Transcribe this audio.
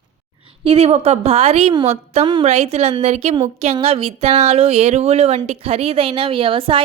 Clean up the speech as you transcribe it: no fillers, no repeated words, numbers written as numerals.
ఇది ఒక భారీ మొత్తం రైతులందరికీ, ముఖ్యంగా విత్తనాలు, ఎరువులు వంటి ఖరీదైన వ్యవసాయ.